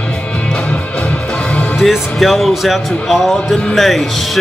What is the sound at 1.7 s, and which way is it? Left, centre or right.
Speech, centre.